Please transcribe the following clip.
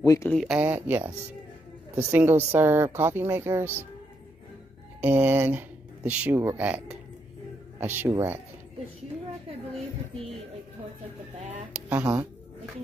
Weekly ad, yes. The single serve coffee makers and the shoe rack. A shoe rack. The shoe rack, I believe, would be like towards like the back. Uh-huh. Like, you